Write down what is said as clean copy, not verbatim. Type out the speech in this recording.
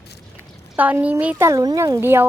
ตอนนี้มีแต่ลุ้นอย่างเดียว